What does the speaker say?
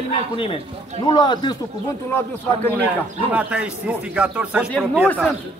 Nimeni cu nimeni. Nu lua dânsul cuvântul, nu lua dânsul să facă nimica. Dumneata ești instigator sau ești proprietar? Nu sunt.